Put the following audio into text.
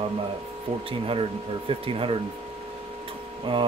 1400 or 1500.